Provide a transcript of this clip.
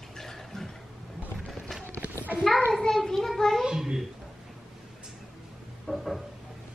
Now it's saying peanut butter.